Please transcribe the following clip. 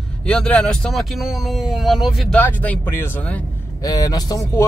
E André, nós estamos aqui numa novidade da empresa, né? Nós estamos com o